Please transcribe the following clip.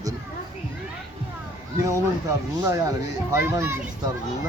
Yine onun tarzında, yani bir hayvan cinsi tarzında.